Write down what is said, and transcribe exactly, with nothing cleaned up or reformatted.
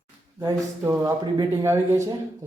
Guys, તો આપણી batting આવી ગઈ છે. તો.